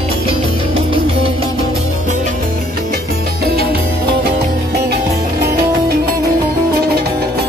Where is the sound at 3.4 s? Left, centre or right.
Right.